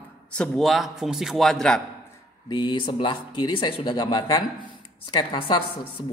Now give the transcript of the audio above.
sebuah fungsi kuadrat. Di sebelah kiri saya sudah gambarkan sketsa kasar.